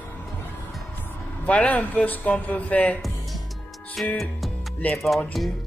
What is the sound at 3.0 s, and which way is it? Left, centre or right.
Music, centre.